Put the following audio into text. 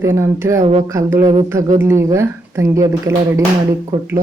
ಅಂಥೇಳಿ ಅವ್ವ ಕಾಲ್ಧೂಳಿ ಅದು ತೆಗದ್ಲಿ. ಈಗ ತಂಗಿ ಅದಕ್ಕೆಲ್ಲ ರೆಡಿ ಮಾಡಿ ಕೊಟ್ಲು.